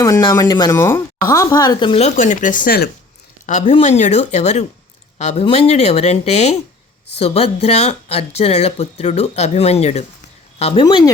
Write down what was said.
ఉన్నామండి మనము. మహాభారతంలో కొన్ని ప్రశ్నలు. అభిమన్యుడు ఎవరు? అభిమన్యుడు ఎవరంటే సుభద్ర అర్జునుల పుత్రుడు అభిమన్యుడు. అభిమన్యుడు.